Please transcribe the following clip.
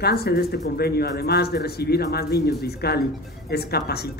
Alcance de este convenio, además de recibir a más niños de Izcalli, es capacitar.